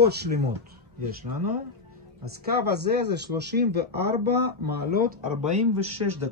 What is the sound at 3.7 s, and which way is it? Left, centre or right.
Speech, right.